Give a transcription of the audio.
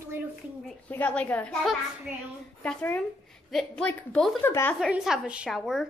Little thing right here. We got like a bathroom. Bathroom. Like both of the bathrooms have a shower.